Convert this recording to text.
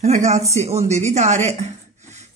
Ragazzi, onde evitare.